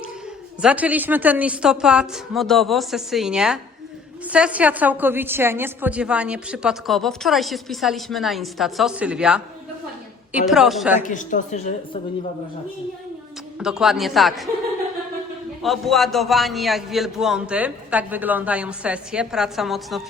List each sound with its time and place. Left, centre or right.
0.6 s a woman's voice: centre
11.0 s a woman's voice: left
13.6 s a woman's voice: centre
15.6 s a woman's voice: centre